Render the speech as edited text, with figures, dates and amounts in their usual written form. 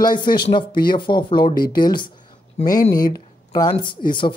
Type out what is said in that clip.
Visualization of PFO flow details may need transesophageal.